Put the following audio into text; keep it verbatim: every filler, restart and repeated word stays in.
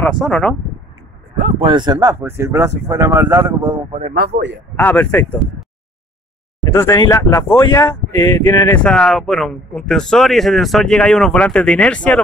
Razón, ¿o no? No, puede ser más, pues si el brazo fuera más largo podemos poner más boyas. Ah, perfecto. Entonces tenéis la, las boyas, eh, tienen esa, bueno, un, un tensor y ese tensor llega ahí a unos volantes de inercia. No.